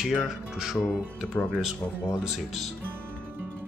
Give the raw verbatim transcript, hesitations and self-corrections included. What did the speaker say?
Here to show the progress of all the seeds.